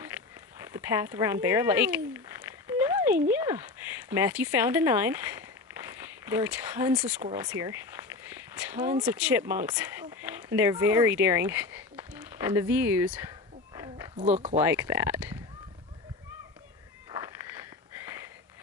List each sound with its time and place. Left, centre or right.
0.6 s a sound: centre
3.3 s speech: centre
6.2 s speech: centre
14.1 s speech: right
14.5 s speech: centre